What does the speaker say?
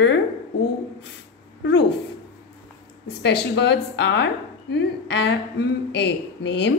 R, U, F, roof. The special words are N, A, M, A, name.